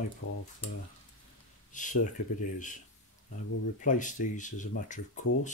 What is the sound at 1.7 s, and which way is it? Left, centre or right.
Speech, left.